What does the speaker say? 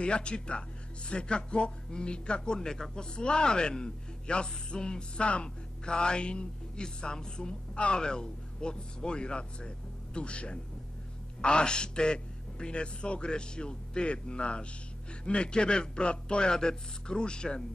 Ја чита, секако, никако, некако славен. Јас сум сам Каин и сам сум Авел, од свои раце душен. Аште би не согрешил дед наш, не ќе бев братојадец скрушен.